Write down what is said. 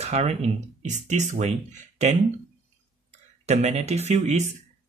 current is this way, then the magnetic field is